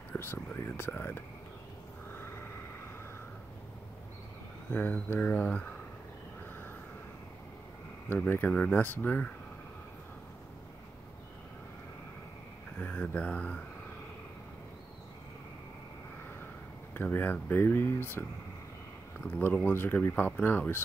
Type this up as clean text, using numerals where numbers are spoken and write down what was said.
There's somebody inside. Yeah, they're making their nest in there, and gonna be having babies, and the little ones are gonna be popping out. We